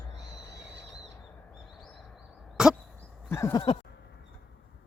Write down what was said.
컷!